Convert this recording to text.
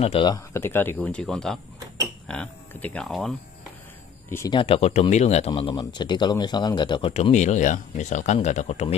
Adalah ketika dikunci kontak, nah, ketika on, di sini ada kode mil nggak teman-teman? Jadi kalau misalkan nggak ada kode mil ya, misalkan nggak ada kode mil.